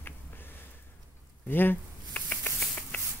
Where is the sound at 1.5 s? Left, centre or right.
Left.